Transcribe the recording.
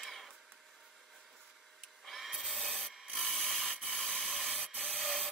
(no speech)